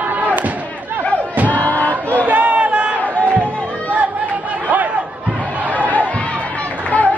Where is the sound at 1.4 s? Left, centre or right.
Left.